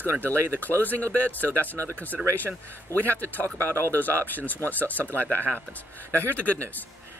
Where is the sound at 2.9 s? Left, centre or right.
Left.